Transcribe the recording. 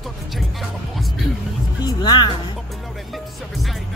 He lying.